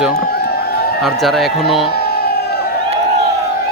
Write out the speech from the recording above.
আর যারা এখনো।